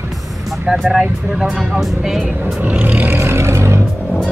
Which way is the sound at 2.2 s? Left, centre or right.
Centre.